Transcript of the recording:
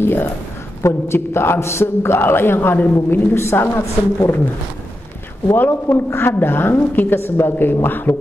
Penciptaan segala yang ada di bumi ini itu sangat sempurna. Walaupun kadang kita sebagai makhluk